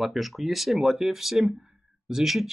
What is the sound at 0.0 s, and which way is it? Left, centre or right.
Speech, centre.